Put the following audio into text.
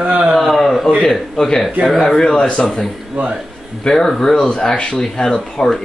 Okay. I realized something. What? Bear Grylls actually had a part